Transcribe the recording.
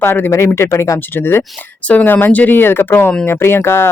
பார்வதி மாதிரி இமிட்டேட் பண்ணி காமிச்சிட்டு இருந்தது. ஸோ இவங்க மஞ்சரி, அதுக்கப்புறம் பிரியங்கா,